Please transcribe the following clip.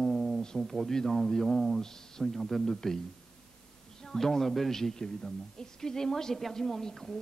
Sont produits dans environ une cinquantaine de pays, dont la Belgique évidemment. Excusez-moi, j'ai perdu mon micro.